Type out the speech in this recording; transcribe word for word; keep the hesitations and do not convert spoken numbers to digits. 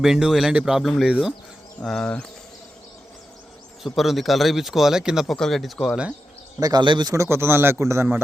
బెండు ఎలాంటి ప్రాబ్లం లేదు. ఆ, సూపర్ ఉంది. కలర్ వేయించుకోవాలి, కింద పొక్కలు కట్టించుకోవాలి. అంటే కలర్ వేయించుకుంటే కొత్త దాని లేకుండా ఉంటుంది అనమాట.